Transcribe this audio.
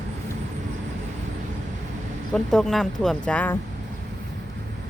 ฝนตกน้ำท่วมจ้า